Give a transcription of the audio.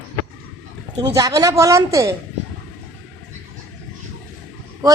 তুমি যাবে না বল আনতে?